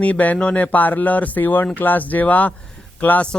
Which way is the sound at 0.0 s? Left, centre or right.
Left.